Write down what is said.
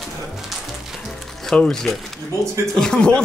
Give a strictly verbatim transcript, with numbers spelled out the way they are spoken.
Gozer. Je mond zit Je mond.